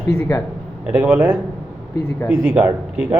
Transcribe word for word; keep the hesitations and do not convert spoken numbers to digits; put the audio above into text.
PG card. এটাকে বলে PG card. PG card. কি কার্ড?